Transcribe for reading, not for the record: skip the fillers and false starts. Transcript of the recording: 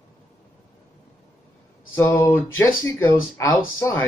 So Jesse goes outside.